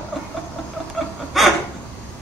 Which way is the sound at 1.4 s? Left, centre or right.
Centre.